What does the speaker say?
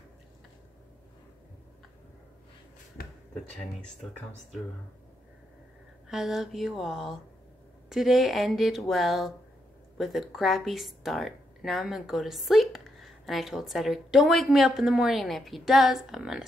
The Chinese still comes through. I love you all. Today ended well with a crappy start. Now I'm gonna go to sleep. And I told Cedric, don't wake me up in the morning. And if he does, I'm gonna